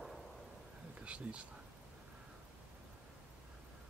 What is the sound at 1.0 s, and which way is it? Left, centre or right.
Speech, right.